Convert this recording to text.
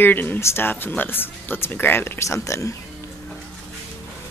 And stops and lets me grab it or something.